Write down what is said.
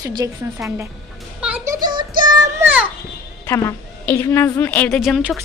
Süreceksin sen de. Ben de tuttum. Tamam. Elif Naz'ın evde canı çok.